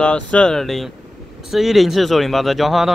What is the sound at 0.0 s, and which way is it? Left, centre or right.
Speech, centre.